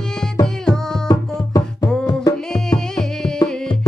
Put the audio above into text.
दिलों को मोह ले।